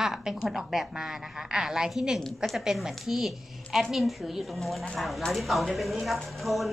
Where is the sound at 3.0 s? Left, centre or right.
Centre.